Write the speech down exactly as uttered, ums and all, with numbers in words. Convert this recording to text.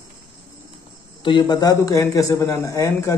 तो ये बता दूं कि एन कैसे बनाना। एन का।